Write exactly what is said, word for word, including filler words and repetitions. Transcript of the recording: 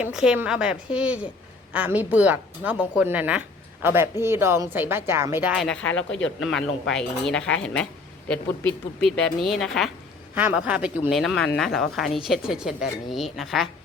เค็มๆเอาแบบที่อ่ามีเปลือกเนาะบางคนน่ะนะเอาแบบที่ดองใส่บ้าจ่างไม่ได้นะคะแล้วก็หยดน้ำมันลงไปอย่างนี้นะคะ เห็นไหมเดือดปุดปิดปุดปิดแบบนี้นะคะ ห้ามเอาผ้าไปจุ่มในน้ำมันนะเราเอาผ้านี้เช็ดเช็ดเช็ดแบบนี้นะคะ